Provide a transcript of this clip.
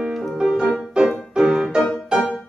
(no speech)